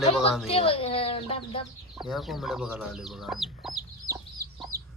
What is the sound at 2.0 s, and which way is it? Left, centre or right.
Speech, centre.